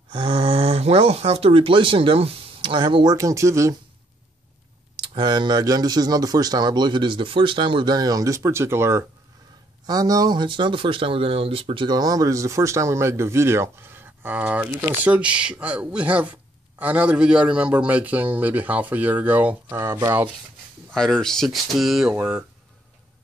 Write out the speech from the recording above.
Well, after replacing them, I have a working TV. And again, this is not the first time. I believe it is the first time we've done it on this particular... No, it's not the first time we've done it on this particular one, but it's the first time we make the video. You can search. We have another video I remember making maybe half a year ago about either 60 or